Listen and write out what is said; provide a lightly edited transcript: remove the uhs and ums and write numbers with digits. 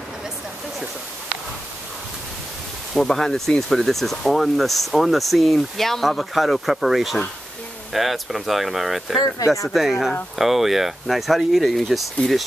I messed up. More behind the scenes, but this is on the scene. Yum. Avocado preparation. That's what I'm talking about right there. Perfect. That's the thing, huh? Oh yeah. Nice. How do you eat it? You just eat it.